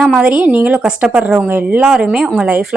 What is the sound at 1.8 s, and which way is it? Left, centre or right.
Speech, centre.